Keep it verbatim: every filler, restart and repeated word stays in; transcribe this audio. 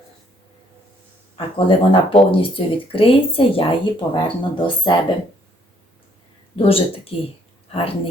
А коли вона повністю відкриється, я її поверну до себе. Дуже такий гарний.